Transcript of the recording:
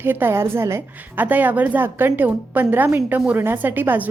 हे तयार झालंय. आता यावर झाकण ठेवून 15 मिनिटं मुरण्यासाठी बाजूला.